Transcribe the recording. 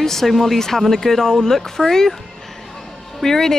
So Molly's having a good old look through. We're in